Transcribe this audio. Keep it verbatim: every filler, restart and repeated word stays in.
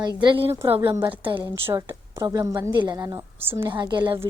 ಇದರಲ್ಲಿ ಏನು ಪ್ರಾಬ್ಲಮ್ ಬರ್ತಾ ಇಲ್ಲ. In short problem ಬಂದಿಲ್ಲ. ನಾನು ಸುಮ್ಮನೆ ಹಾಗೆಲ್ಲ.